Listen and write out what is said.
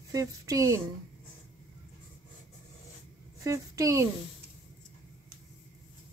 15, 15.